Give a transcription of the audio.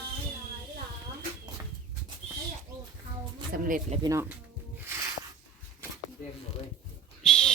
สำเร็จแล้วพี่น้อง